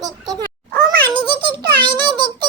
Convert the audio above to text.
দেখতে থাকো। ও মা, নিজেকে একটু আয়নায় দেখতে।